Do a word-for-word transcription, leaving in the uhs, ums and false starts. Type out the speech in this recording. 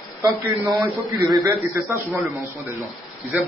Tant que non, il faut qu'il révèle, et c'est ça souvent le mensonge des gens. Ils aiment.